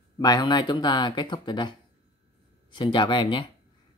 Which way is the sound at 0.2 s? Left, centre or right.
Centre.